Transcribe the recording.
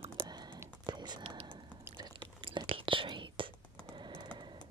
That is a little treat.